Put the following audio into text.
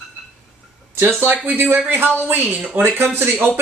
Just like we do every Halloween, when it comes to the open